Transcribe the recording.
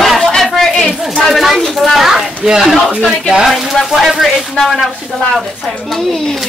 Whatever it is, no one else is allowed it. Yeah. And I was going to give it, and you went, whatever it is, no one else is allowed it. So.